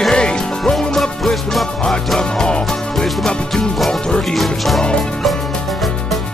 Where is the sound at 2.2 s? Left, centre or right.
Centre.